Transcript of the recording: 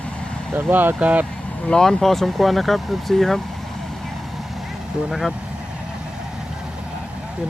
แต่ว่าอากาศร้อนพอสมควรนะครับ FC ครับ ดูนะครับ พี่